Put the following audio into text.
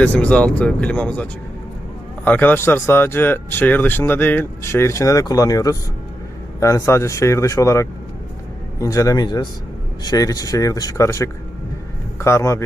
Vitesimiz 6, klimamız açık. Arkadaşlar, sadece şehir dışında değil, şehir içinde de kullanıyoruz. Yani sadece şehir dışı olarak incelemeyeceğiz. Şehir içi, şehir dışı karışık karma bir